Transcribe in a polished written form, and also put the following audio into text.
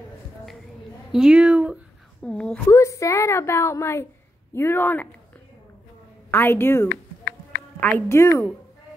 You, who said about my, you don't, I do. I do.